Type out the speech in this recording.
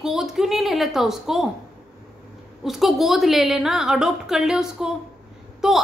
गोद क्यों नहीं ले लेता उसको? उसको गोद ले लेना, अडॉप्ट कर ले उसको। तो।